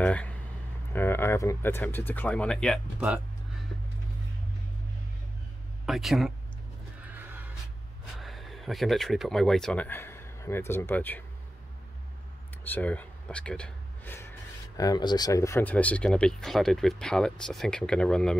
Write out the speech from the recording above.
There. I haven't attempted to climb on it yet, but I can literally put my weight on it and it doesn't budge. So that's good. As I say, the front of this is going to be cladded with pallets. I think I'm going to run them.